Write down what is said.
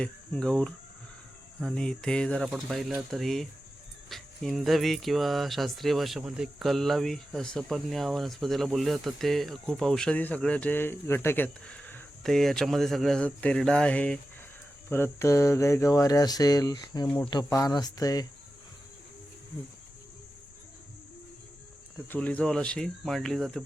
गौर. आणि इथे जर आपण पाहिलं तर ही इंदवी किंवा शास्त्रीय भाषेमध्ये कल्लावी असं पण या वनस्पतीला बोलले जातं. ते खूप औषधी सगळे जे घटक आहेत ते याच्यामध्ये सगळे असं तेरडा आहे, परत गैगवारे असेल, हे मोठं पान असतंय, ते चुलीजवळ अशी मांडली जाते.